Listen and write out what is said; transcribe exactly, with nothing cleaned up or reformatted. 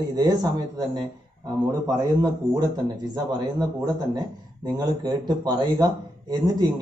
ഇതേ സമയത്ത് തന്നെ ആ മോള് പറയുന്ന കൂടെ തന്നെ, ഫിസ പറയുന്ന കൂടെ തന്നെ നിങ്ങൾ കേട്ട് പറയുക. എന്നിട്ട്.